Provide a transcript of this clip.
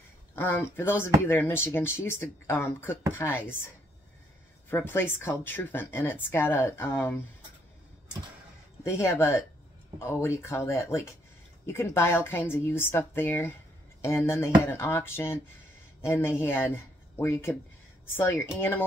For those of you that are in Michigan, she used to cook pies for a place called Trufant, and it's got a, they have a, oh, what do you call that? Like, you can buy all kinds of used stuff there. And then they had an auction, and they had where you could sell your animals.